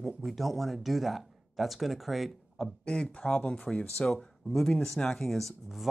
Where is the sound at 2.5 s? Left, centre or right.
Centre.